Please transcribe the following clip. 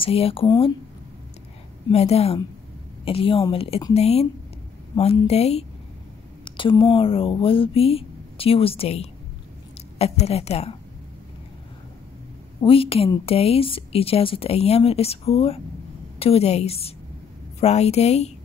سيكون مدام اليوم الاثنين Monday، tomorrow will be Tuesday الثلاثاء. Weekend days إجازة أيام الأسبوع 2 days، Friday.